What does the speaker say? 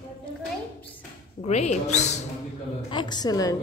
Grapes. Grapes. Excellent.